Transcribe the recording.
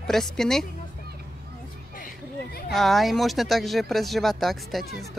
Пресс спины? А, и можно также пресс живота, кстати.